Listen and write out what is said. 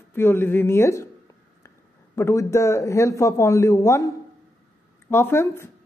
purely linear, but with the help of only one op-amp.